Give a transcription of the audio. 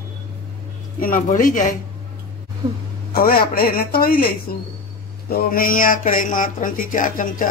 એમાં ભળી જાય. હવે આપણે એને તળી લઈશું. તો મેં અહીંયા કઢાઈમાં 3થી 4 ચમચા.